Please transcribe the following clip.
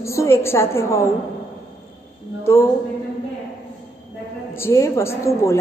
શું એકસાથે હોવું? તો જે વસ્તુ બોલાય.